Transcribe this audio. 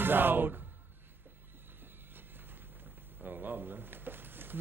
Draug. Labi, ne?